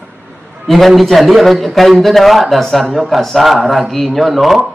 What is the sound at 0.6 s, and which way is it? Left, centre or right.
A man's voice, centre.